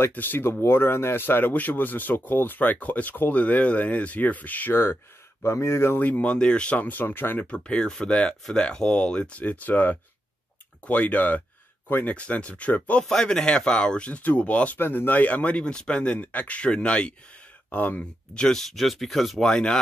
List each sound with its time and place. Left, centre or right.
0.1 s speech: left
5.9 s speech: left
7.4 s speech: centre
13.0 s speech: centre
18.3 s speech: centre
19.5 s speech: centre